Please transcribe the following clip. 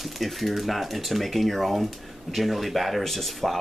If you're not into making your own, generally batter is just flour.